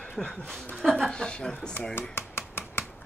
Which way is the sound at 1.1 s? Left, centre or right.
Centre.